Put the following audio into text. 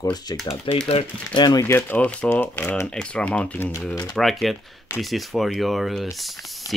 Course, check that later. And we get also an extra mounting bracket. This is for your